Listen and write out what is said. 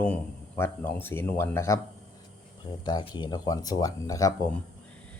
งวัดหนองศรีนวลนะครับ อำเภอตาคีนครสวรรค์นะครับผม